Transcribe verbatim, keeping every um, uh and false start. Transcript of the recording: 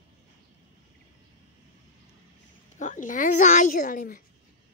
ဟောလမ်းစားကြီးဖြစ်သွားလိမ့်မယ်။